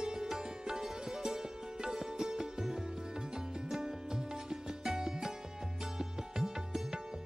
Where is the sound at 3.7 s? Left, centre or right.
Centre.